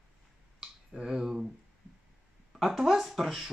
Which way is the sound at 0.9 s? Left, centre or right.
Centre.